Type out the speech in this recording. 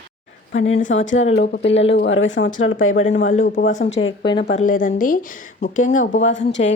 12 సంవత్సరాల లోపు పిల్లలు, 60 సంవత్సరాలు పైబడిన వాళ్ళు ఉపవాసం చేయకపోయినా పర్లేదండి. ముఖ్యంగా ఉపవాసం.